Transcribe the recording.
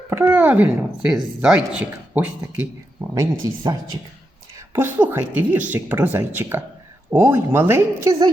Правильно, це зайчик. Ось такий маленький зайчик. Послухайте віршик про зайчика. Ой, маленьке.